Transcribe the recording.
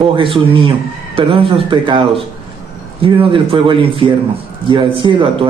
Oh Jesús mío, perdona nuestros pecados, líbranos del fuego del infierno, lleva al cielo a todas